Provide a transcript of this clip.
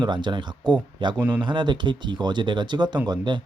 안전하게 갔고, 야구는 하나 대 KT 이거 어제 내가 찍었던 건데.